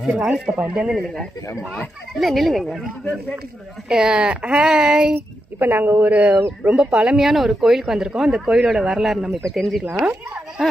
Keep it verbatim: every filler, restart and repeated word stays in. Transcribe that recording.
சரி வாங்க சித்தப்பா, இப்படி வந்து நில்லுங்க. இல்லை நில்லுங்க. ஹாய், இப்போ நாங்கள் ஒரு ரொம்ப பழமையான ஒரு கோயிலுக்கு வந்திருக்கோம். அந்த கோயிலோட வரலாறு நம்ம இப்போ தெரிஞ்சுக்கலாம்.